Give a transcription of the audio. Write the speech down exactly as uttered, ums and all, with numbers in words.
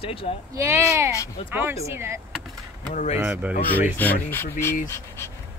Stage that. Yeah. I want to Let's both do it. see that. I want to raise. I want to All right, buddy, do your thing. raise money for bees.